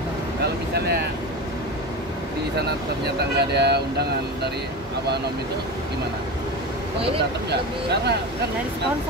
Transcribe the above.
Kalau misalnya di sana ternyata nggak ada undangan dari Abah Anom itu gimana? Oh, ini datang nggak? Karena kan dari sponsor.